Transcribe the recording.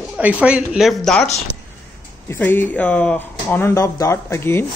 If I left that, if I on and off that again.